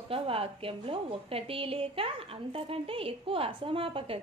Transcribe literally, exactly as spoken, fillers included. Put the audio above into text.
ఒక వాక్యంలో ఒకటి లేక అంతకంటే ఎక్కువ అసమాపక.